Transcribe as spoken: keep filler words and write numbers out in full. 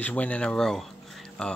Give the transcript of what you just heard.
Win in a row. Uh,